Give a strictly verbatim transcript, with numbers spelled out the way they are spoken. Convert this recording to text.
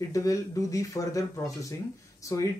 It will do the further processing. So it